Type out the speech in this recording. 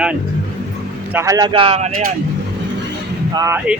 Yan. Sa halagang ano yan,